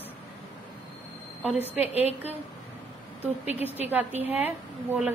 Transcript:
और इस पे एक टूथपिक स्टिक आती है वो।